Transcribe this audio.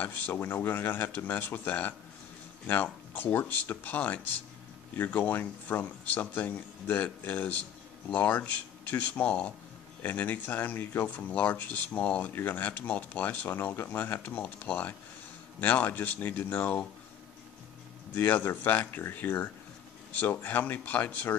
So we know we're going to have to mess with that. Now, quarts to pints, you're going from something that is large to small, and anytime you go from large to small, you're going to have to multiply. So I know I'm going to have to multiply. Now I just need to know the other factor here. So how many pints are